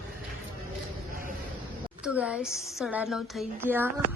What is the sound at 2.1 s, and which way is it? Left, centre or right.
A woman's voice, centre.